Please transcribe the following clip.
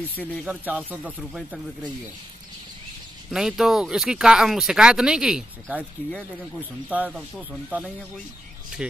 से लेकर 410 रुपए तक बिक रही है। नहीं तो इसकी शिकायत नहीं की? शिकायत की है, लेकिन कोई सुनता है तब तो, सुनता नहीं है कोई। ठीक।